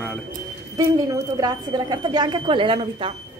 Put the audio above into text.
Benvenuto, grazie della carta bianca. Qual è la novità?